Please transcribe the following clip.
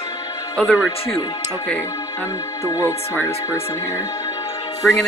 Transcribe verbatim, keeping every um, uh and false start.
Oh, there were two. Okay, I'm the world's smartest person here. Bringing